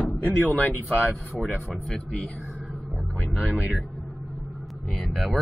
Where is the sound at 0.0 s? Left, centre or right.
Left.